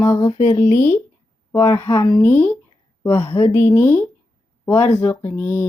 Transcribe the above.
மக்ஃபிர்லி வர்ஹம்னி வஹ்தினி வர்சுக்னி.